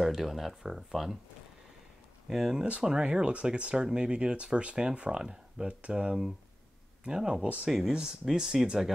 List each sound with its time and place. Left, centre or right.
0.0 s speech: centre
2.2 s speech: centre
2.8 s speech: centre
7.4 s speech: right
7.9 s speech: centre